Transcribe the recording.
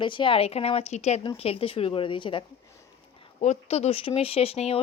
আর এখানে আমার চিঠি একদম খেলতে শুরু করে দিয়েছে। দেখো, ওর তো দুষ্টুমির শেষ নেই। ও।